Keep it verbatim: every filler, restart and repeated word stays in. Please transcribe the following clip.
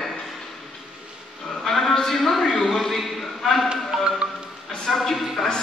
Uh, another scenario when the uh, a subject passes.